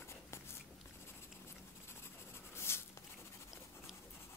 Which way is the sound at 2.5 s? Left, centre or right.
Left.